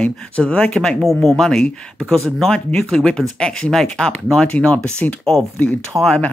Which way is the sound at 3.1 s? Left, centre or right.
Centre.